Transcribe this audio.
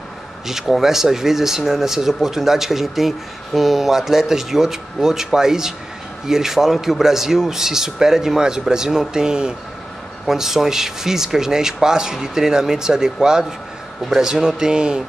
A gente conversa às vezes assim, nessas oportunidades que a gente tem com atletas de outros países e eles falam que o Brasil se supera demais. O Brasil não tem condições físicas, né, espaços de treinamentos adequados. O Brasil não tem.